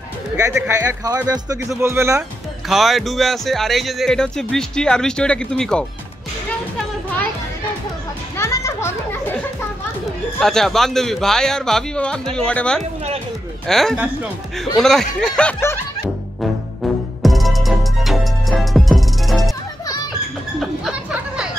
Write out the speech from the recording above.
গাইতে খাওয়ায় ব্যস্ত, কিছু বলবে না, খাওয়ায় ডুবে আছে। আর এই যে এটা হচ্ছে বৃষ্টি, আর বৃষ্টি ওইটা কি তুমি কও? আচ্ছা বান্ধবী, ভাই আর ভাবি বা বান্ধবী, হোয়াটএভার। হ্যাঁ ওনারা।